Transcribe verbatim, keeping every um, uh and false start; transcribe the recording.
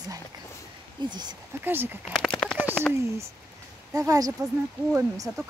Зайка, иди сюда, покажи, какая ты, покажись. Давай же познакомимся, а то.